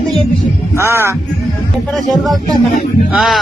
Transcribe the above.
ఎక్కడ చెరువు కలిస్తే అక్కడ.